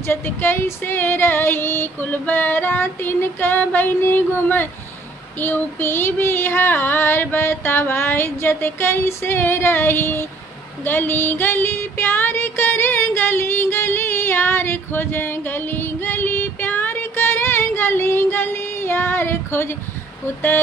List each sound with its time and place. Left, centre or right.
0.0 s child singing: left
10.8 s female singing: left
20.2 s child singing: left